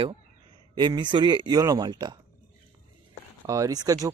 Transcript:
ये Missouri yellow माल्टा, और इसका जो।